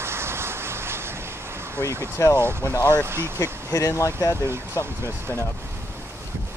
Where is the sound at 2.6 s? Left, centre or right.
Left.